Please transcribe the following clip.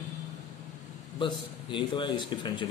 बस यही तो है इस डिफरेंशियल।